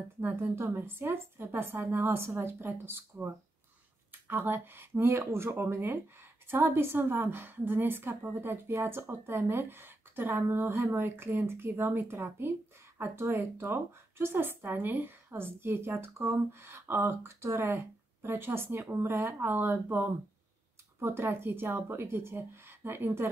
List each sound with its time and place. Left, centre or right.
0.2 s speech: right